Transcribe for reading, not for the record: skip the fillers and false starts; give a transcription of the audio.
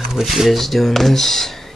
Which is doing this.